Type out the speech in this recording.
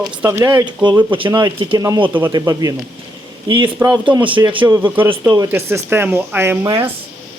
Вставляють, коли починають тільки намотувати бобіну. І справа в тому, що якщо ви використовуєте систему AMS,